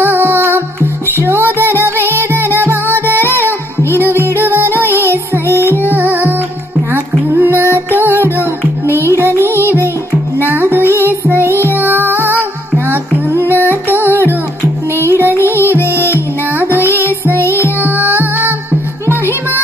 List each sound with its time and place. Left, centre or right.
0.0 s music: right
5.5 s music: left
5.9 s music: right
13.6 s music: left
13.9 s music: right
15.5 s music: left
16.7 s music: right
17.0 s music: left
17.8 s music: right